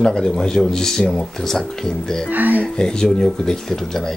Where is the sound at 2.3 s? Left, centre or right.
Right.